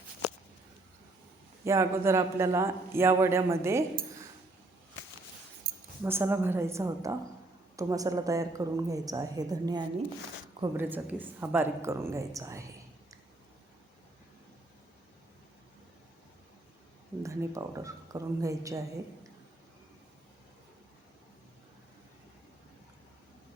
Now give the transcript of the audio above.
या अगोदर आपल्याला या वड्यामध्ये मसाला भरायचा होता, तो मसाला तयार करून घ्यायचा आहे. धने आणि खोबऱ्याचा किस हा बारीक करून घ्यायचा आहे. धने पावडर करून घ्यायची आहे.